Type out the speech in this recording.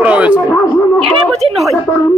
করা হয়েছে? কেন বুঝি নয়।